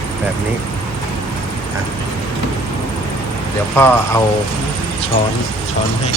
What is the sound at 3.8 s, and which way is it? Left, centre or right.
Speech, centre.